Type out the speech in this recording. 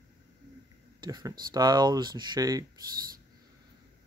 Different styles and shapes.